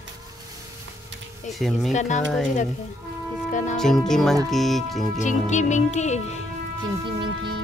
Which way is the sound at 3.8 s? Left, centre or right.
Centre.